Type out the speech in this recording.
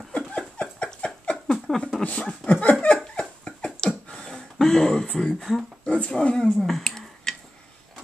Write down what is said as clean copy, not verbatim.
Fall asleep. That's fun, isn't it?